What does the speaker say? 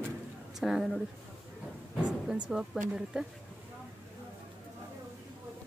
ಚೆನ್ನಾಗಿದೆ ನೋಡಿ, sequence work ಬಂದಿರುತ್ತೆ.